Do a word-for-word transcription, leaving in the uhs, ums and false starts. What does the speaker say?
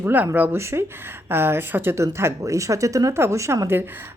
আমরা অবশ্যই সচেতন থাকবো। এই সচেতনতা অবশ্যই আমাদের।